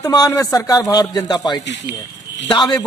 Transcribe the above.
वर्तमान में सरकार भारतीय जनता पार्टी की है। दावे।